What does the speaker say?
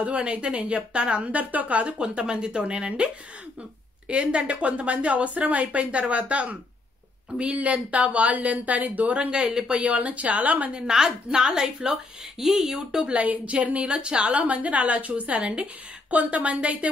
అని అయితే నేను చెప్తాను. అందరితో కాదు, కొంతమందితోనేనండి. ఏంటంటే కొంతమంది అవసరం అయిపోయిన తర్వాత వీళ్ళెంత వాళ్ళెంత అని దూరంగా వెళ్ళిపోయే వాళ్ళని చాలా మంది నా లైఫ్లో ఈ యూట్యూబ్ జర్నీలో చాలా మందిని అలా చూశానండి. కొంతమంది అయితే